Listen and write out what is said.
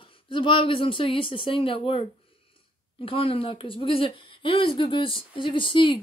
It's probably because I'm so used to saying that word and calling them Nekkers. Because anyways, Googers, as you can see,